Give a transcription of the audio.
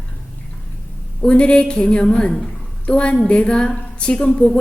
오늘의 개념은 또한 내가 지금 보고